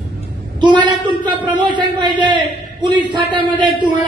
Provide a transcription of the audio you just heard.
तुम्हाला तुमचं प्रमोशन पाहिजे पोलीस खात्यामध्ये तुम्हाला.